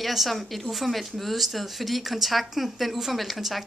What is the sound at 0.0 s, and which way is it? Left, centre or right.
Speech, centre.